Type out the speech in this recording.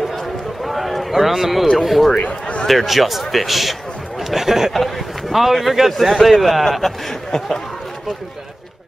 We're on the move. Don't worry, they're just fish. Oh, we forgot to say that.